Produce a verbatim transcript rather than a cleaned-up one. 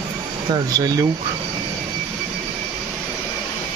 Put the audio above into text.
Также люк.